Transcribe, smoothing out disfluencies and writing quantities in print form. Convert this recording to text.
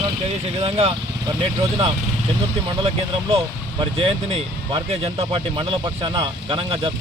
తెలియజేసే విధంగా మరి నేటి రోజున చందుర్తి మండల కేంద్రంలో మరి జయంతిని భారతీయ జనతా పార్టీ మండల పక్షాన ఘనంగా.